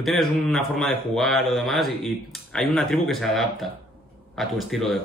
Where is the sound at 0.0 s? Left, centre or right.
Centre.